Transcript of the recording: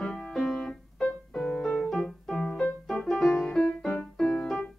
(no speech)